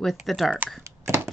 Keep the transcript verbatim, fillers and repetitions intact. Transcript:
with the dark.